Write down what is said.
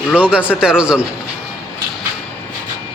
লোক আছে 13 জন।